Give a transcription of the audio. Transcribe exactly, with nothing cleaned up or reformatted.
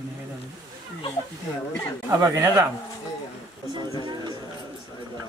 Aba kena.